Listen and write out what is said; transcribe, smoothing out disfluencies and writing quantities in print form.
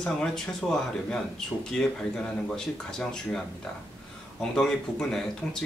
손상을 최소화하려면 조기에 발견하는 것이 가장 중요합니다. 엉덩이 부근에 통증.